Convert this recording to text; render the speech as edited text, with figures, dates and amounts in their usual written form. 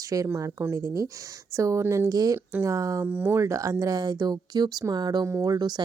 Share ಮಾಡ್ಕೊಂಡಿದ್ದೀನಿ. So ನನಗೆ mould ಅಂದರೆ ಇದು ಕ್ಯೂಬ್ಸ್ ಮಾಡೋ ಮೋಲ್ಡು.